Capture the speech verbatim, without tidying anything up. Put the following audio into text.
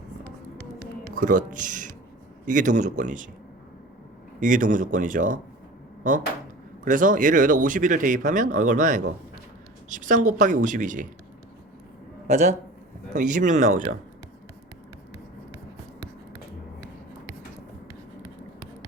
그렇지. 이게 등호 조건이지. 이게 등호 조건이죠. 어? 그래서 얘를 여기다 오십일을 대입하면 어, 이거 얼마야 이거? 십삼 곱하기 오십이지. 맞아? 그럼 이십육 나오죠.